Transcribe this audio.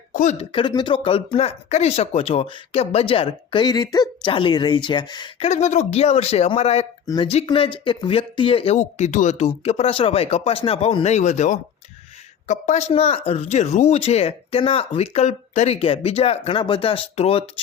ખુદ ખેડૂત મિત્રો કલ્પના કરી શકો છો કે બજાર કઈ રીતે ચાલી રહી છે. ખેડૂત મિત્રો, ગયા વર્ષે અમારા એક નજીકના જ એક વ્યક્તિએ એવું કીધું હતું કે પરાશરાભાઈ, કપાસના ભાવ નહીં વધે હો. કપાસના જે રૂ છે તેના વિકલ્પ તરીકે બીજા ઘણા બધા સ્ત્રોત.